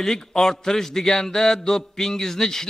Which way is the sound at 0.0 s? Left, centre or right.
Centre.